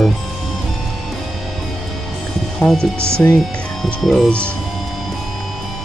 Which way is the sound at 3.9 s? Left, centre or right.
Centre.